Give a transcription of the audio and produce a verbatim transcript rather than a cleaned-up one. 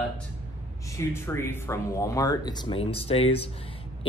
Shoe tree from Walmart, it's Mainstays.